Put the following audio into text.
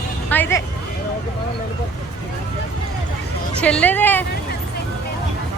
ఇదే చెల్లెదే.